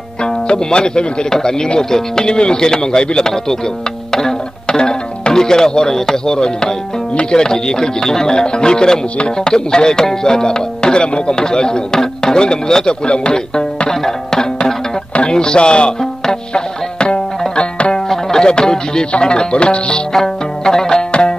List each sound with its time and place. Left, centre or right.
0.2 s speech: left
4.1 s music: centre
4.6 s speech: left
12.0 s music: centre
12.4 s speech: left
13.0 s speech: left
13.8 s speech: centre
16.5 s music: left
18.0 s music: centre
18.4 s speech: left
20.6 s music: centre
21.1 s music: left